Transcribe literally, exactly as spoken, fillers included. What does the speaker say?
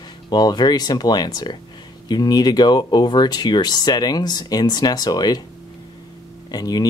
Well, a very simple answer. You need to go over to your settings in SNESoid, and you need